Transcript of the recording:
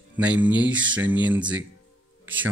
Najmniejszy między.